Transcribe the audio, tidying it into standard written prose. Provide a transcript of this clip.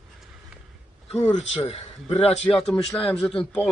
Kurczę, braci, ja to myślałem, że ten Pol.